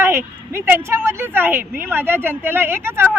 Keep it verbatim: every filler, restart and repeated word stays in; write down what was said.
आहे, मी त्यांच्यामधलीच आहे. मी माझ्या जनतेला एकच आव्हान.